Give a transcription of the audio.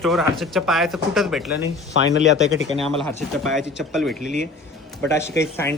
Store हर्षदच्या पायाचं कुठंच भेटलं नाही. फायनली आता एका ठिकाणी आम्हाला हर्षदच्या पायाची चप्पल भेटलेली आहे, बट अशी काही.